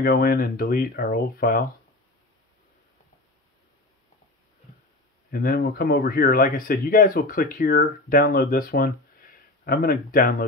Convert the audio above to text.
Go in and delete our old file. And then we'll come over here. Like I said, you guys will click here, download this one. I'm going to download